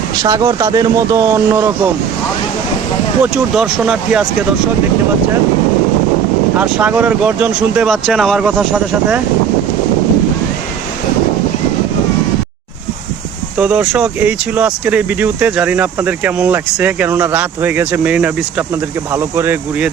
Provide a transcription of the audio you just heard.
সাগর তাদের মতো অন্যরকম। প্রচুর দর্শনার্থী আজকে দর্শক দেখতে পাচ্ছেন, আর সাগরের গর্জন শুনতে পাচ্ছেন আমার কথার সাথে সাথে। তো দর্শক, এই ছিল আজকের এই ভিডিওতে। জানি না আপনাদের কেমন লাগছে, কেননা রাত হয়ে গেছে। মেরিনা বিচটা আপনাদেরকে ভালো করে ঘুরিয়ে।